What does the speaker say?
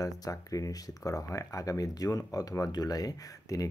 চাকরি নিশ্চিত করা হয়। আগামী জুন অথবা জুলাইয়ে তিনি।